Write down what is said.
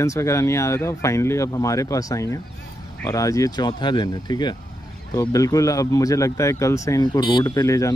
वगैरह नहीं आ रहा था, फाइनली अब हमारे पास आई हैं और आज ये चौथा दिन है, ठीक है। तो बिल्कुल अब मुझे लगता है कल से इनको रोड पे ले जाना।